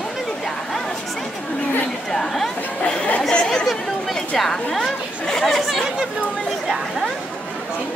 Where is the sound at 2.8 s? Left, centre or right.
Left; by 5.6 s centre.